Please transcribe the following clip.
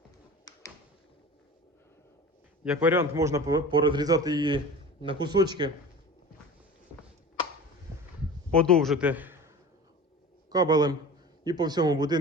Як варіант, можна порозрізати її на кусочки, подовжити кабелем і по всьому будинку.